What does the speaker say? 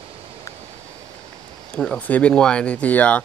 Ở phía bên ngoài này thì